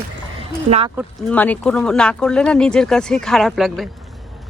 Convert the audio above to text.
না মানে কোনো না করলে না নিজের কাছেই খারাপ লাগবে।